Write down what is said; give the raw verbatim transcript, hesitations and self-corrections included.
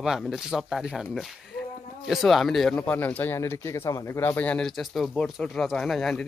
अब हामीले चाहिँ सब तारिफ हान्नु यसो हामीले हेर्नुपर्ने हुन्छ यहाँनिर के के छ भन्ने कुरा। अब यहाँनिर चाहिँ यस्तो बोर्ड सोर्ड रहेछ होइन यहाँनिर।